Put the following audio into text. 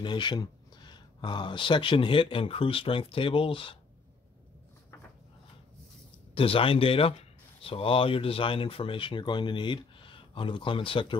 Nation. Section hit and crew strength tables. Design data. So all your design information you're going to need under the Clement Sector.